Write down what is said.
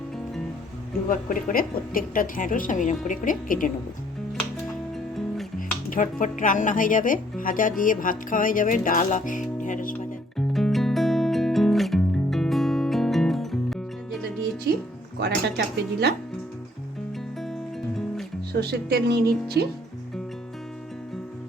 দুভাগ করে করে প্রত্যেকটা ঢ্যাঁড়স আমি এরকম করে করে কেটে নেব। ঝটপট রান্না হয়ে যাবে, ভাজা দিয়ে ভাত খাওয়া হয়ে যাবে, ডাল আর ঢ্যাঁড়স ভাজা। যেটা দিয়েছি, কড়াটা চাপিয়ে দিলাম, সর্ষের তেল নিয়ে নিচ্ছি।